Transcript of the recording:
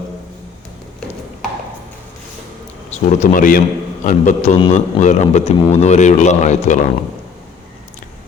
സൂറത്ത് മറിയം 51 മുതൽ 53 വരെയുള്ള ആയത്തുകളാണ്.